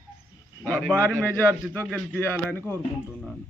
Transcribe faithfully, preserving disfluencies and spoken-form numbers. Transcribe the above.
భారీ మెజార్టీతో గెలిపించాలని కోరుకుంటున్నాను.